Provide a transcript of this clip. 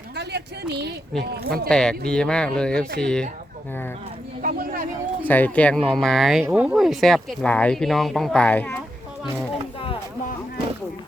ก็เรียกชื่อนี้ นี่มันแตกดีมากเลย FC นะ ขอบคุณค่ะพี่อุ้ม ใส่แกงหน่อไม้โอ้ยแซ่บหลายพี่น้องป้องปาย อุ้มก็มอบให้